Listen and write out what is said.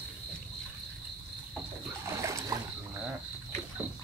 Nữa.